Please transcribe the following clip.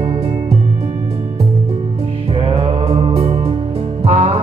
Shall I?